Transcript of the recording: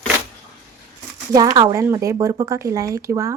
या आवळ्यांमध्ये बर्फ का केला आहे किंवा?